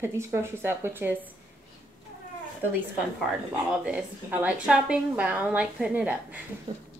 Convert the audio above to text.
Put these groceries up, which is the least fun part of all of this. I like shopping, but I don't like putting it up.